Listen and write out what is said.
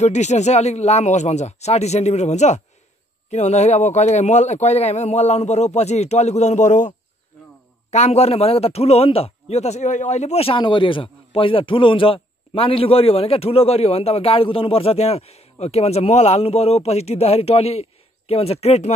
त्यो डिस्टेन्स चाहिँ अलिक लामो होस् भन्छ, 60 सेन्टिमिटर भन्छ। किन भन्दाखेरि अब कहिलेकाहीँ मल लाउनु पऱ्यो, पछि टली कुदाउनु पऱ्यो। काम गर्ने भनेको त ठुलो हो नि त, यो त यो अहिले पो सानो गरिएको छ, पछि त ठुलो हुन्छ। मानिलिनु गरियो भने क्या, ठुलो गरियो भने त अब गाडी कुदाउनु पर्छ त्यहाँ, के भन्छ मल हाल्नु पऱ्यो, पछि टिप्दाखेरि टली के भन्छ क्रेटमा।